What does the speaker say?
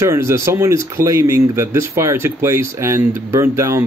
Is that someone is claiming that this fire took place and burnt down